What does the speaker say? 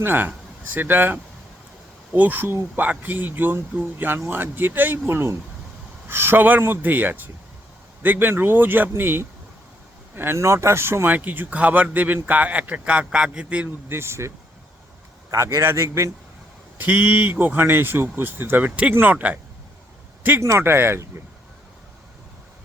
না, সেটা পশু পাখি জন্তু জানোয়ার যেটাই বলুন, সবার মধ্যেই আছে। দেখবেন রোজ আপনি 9টার সময় কিছু খাবার দেবেন একটা কাকেদের উদ্দেশ্যে, কাকেরা দেখবেন ঠিক ওখানে এসে উপস্থিত হবে, ঠিক 9টায়, ঠিক 9টায় আসবে।